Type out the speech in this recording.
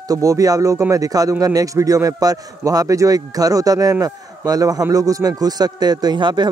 तो वो भी आप लोगों को मैं दिखा दूंगा नेक्स्ट वीडियो में। पर वहाँ पे जो एक घर होता था ना, मतलब हम लोग उसमें घुस सकते हैं। तो यहाँ पे।